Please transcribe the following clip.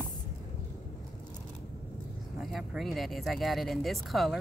Look how pretty that is. I got it in this color.